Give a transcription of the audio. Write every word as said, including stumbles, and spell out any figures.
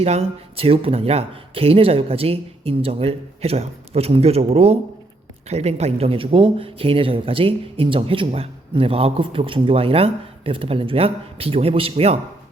랑 제휴뿐 아니라 개인의 자유까지 인정을 해줘요. 그래서 종교적으로 칼뱅파 인정해주고 개인의 자유까지 인정해준 거야. 그래서 아우크스부르크 종교화의랑 베스트팔렌 조약 비교해보시고요.